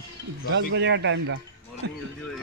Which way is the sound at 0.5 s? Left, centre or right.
Right.